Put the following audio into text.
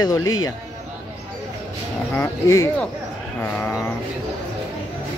Dolía. Ajá. Y. Ah.